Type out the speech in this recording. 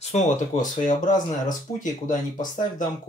Снова такое своеобразное распутье, куда ни поставь дамку.